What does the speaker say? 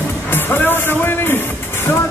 No levanta Willy.